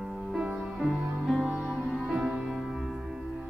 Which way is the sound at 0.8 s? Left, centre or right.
Centre.